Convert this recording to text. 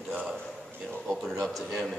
You know, open it up to him.